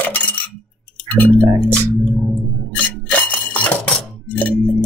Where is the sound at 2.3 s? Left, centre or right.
Centre.